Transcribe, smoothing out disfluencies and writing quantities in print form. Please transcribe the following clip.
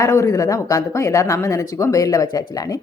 ஒரு இதில் தான் உட்காந்துக்கோம். எல்லாரும் நம்ம நினச்சிக்குவோம் வெயிலில் வச்சாச்சுலான்னு.